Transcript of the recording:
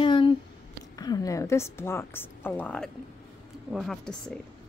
And I don't know, this blocks a lot. We'll have to see.